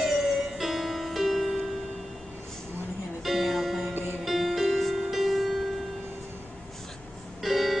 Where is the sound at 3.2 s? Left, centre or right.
Centre.